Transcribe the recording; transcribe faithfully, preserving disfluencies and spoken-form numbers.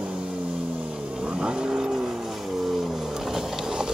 (no speech)